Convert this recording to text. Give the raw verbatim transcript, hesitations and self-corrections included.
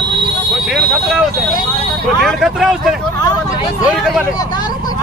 कोई देन खतरा उसे, कोई देन खतरा उसे चोरी करवा ले।